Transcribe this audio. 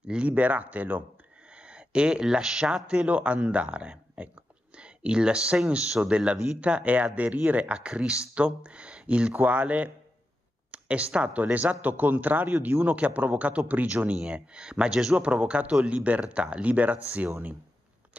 Liberatelo e lasciatelo andare. Ecco. Il senso della vita è aderire a Cristo, il quale è stato l'esatto contrario di uno che ha provocato prigionie, ma Gesù ha provocato libertà, liberazioni.